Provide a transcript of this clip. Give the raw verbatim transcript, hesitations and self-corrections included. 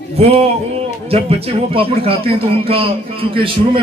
वो जब बच्चे वो पापड़ खाते हैं तो उनका चूंकि शुरू में।